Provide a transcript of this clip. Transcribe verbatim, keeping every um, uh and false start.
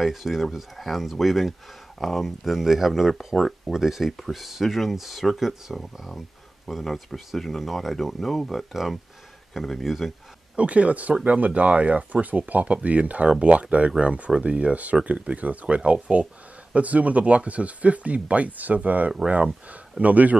Sitting there with his hands waving. Um, then they have another port where they say precision circuit. So um, whether or not it's precision or not, I don't know, but um, kind of amusing. Okay, let's sort down the die. Uh, first, we'll pop up the entire block diagram for the uh, circuit because that's quite helpful. Let's zoom into the block that says fifty bytes of uh, RAM. Now, these are